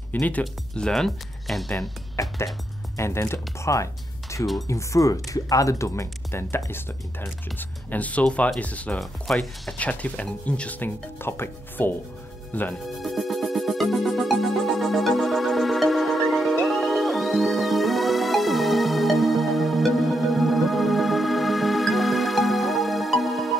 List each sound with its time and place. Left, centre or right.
0.1 s speech: left
0.4 s speech: centre
2.1 s speech: left
3.0 s speech: left; by 9.0 s centre
9.0 s speech: centre
9.8 s speech: left
10.8 s speech: left
12.8 s music: centre